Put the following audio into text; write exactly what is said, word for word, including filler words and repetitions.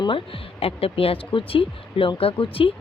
আমার একটা পেঁয়াজ কুচি, লঙ্কা কুচি।